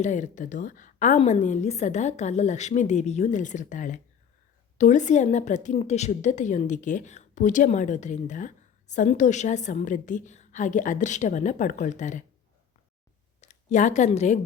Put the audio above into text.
ಇರ್ತದೋ ಆ ಮನೆಯಲ್ಲಿ ಸದಾ ಕಾಲ ಲಕ್ಷ್ಮೀ ದೇವಿಯು ನೆಲೆಸಿರ್ತಾಳೆ. ತುಳಸಿಯನ್ನು ಪ್ರತಿನಿತ್ಯ ಶುದ್ಧತೆಯೊಂದಿಗೆ ಪೂಜೆ ಮಾಡೋದ್ರಿಂದ ಸಂತೋಷ, ಸಮೃದ್ಧಿ ಹಾಗೆ ಅದೃಷ್ಟವನ್ನು ಪಡ್ಕೊಳ್ತಾರೆ. ಯಾಕಂದರೆ.